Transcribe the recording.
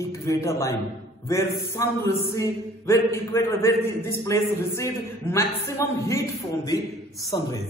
Equator line, where sun received, where equator, where this place received maximum heat from the sun rays.